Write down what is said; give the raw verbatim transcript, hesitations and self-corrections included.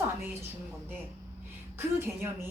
암웨이에서 주는 건데 그 개념이.